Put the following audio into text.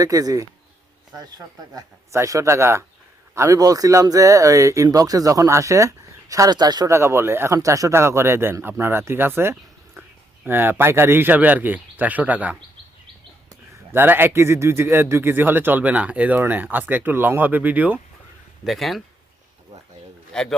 KG? 400 টাকা। 400 টাকা। আমি বলছিলাম যে ইনবক্সে যখন আসে 450 টাকা বলে, এখন 400 টাকা করে দেন আপনারা, ঠিক আছে? পাইকারি হিসাবে আর কি 400 টাকা। যারা 1 কেজি 2 কেজি হলে চলবে না এই ধরনের। আজকে একটু লং হবে ভিডিও, দেখেন একদম।